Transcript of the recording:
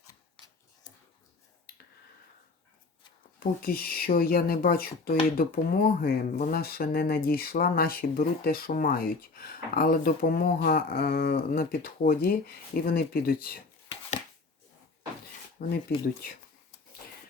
Поки що я не бачу тої допомоги, вона ще не надійшла, наші беруть те, що мають. Але допомога на підході, і вони підуть. Вони підуть.